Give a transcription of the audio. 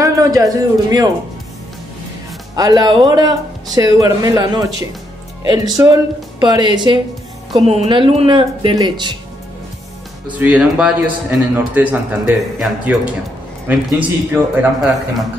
Ya se durmió. A la hora se duerme la noche. El sol parece como una luna de leche. Construyeron varios en el norte de Santander y Antioquia. En principio eran para cremar.